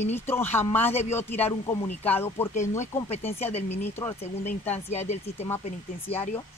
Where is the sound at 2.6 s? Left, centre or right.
Left.